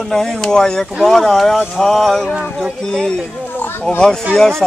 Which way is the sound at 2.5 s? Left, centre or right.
Centre.